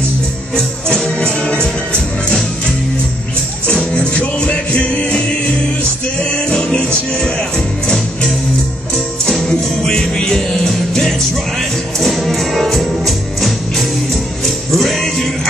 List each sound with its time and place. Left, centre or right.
0.9 s music: centre
3.7 s music: centre
4.0 s music: left
9.5 s music: centre